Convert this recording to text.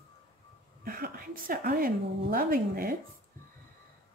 I am loving this.